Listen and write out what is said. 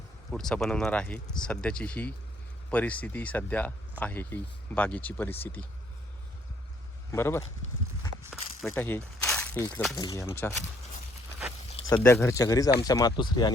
पुढचा बनवणार आहे. सध्याची ही परिस्थिती सध्या आहे, ही बागेची परिस्थिती, बरोबर बेटा? हे हे इकडं बघा, हे आमच्या सध्या घरच्या घरीच आमच्या मातोश्री आणि.